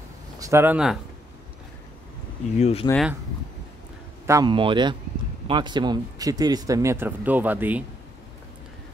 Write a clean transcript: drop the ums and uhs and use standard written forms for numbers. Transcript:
Сторона южная. Там море. Максимум 400 метров до воды.